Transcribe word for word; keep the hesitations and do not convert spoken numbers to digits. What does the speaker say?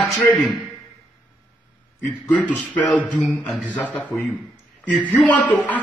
Trading, it's going to spell doom and disaster for you. If you want to.